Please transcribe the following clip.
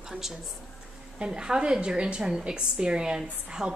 Punches. And how did your intern experience help